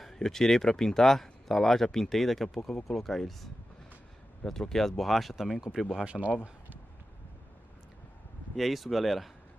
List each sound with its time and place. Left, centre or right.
0.0 s speech: centre
4.5 s speech: centre
6.0 s speech: centre
8.5 s speech: centre